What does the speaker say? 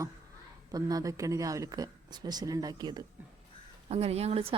അപ്പം ഇന്ന് അതൊക്കെയാണ് രാവിലേക്ക് സ്പെഷ്യൽ ഉണ്ടാക്കിയത്. അങ്ങനെ ഞങ്ങൾ.